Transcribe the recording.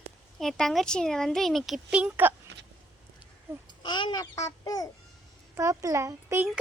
என் தங்கச்சி வந்து இன்னைக்கு pink. Purple. Purple pink.